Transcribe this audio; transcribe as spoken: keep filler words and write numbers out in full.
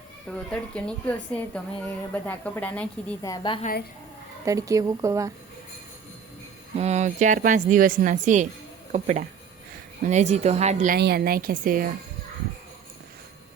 તો તડક્યો નીકળ્યો છે, તો મેં બધા કપડાં નાખી દીધા બહાર તડકે હુકવવા. ચાર પાંચ દિવસના છે કપડાં અને હજી તો હાડલા અહીંયા નાખ્યા છે.